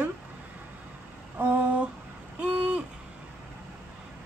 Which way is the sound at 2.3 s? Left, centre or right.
Right.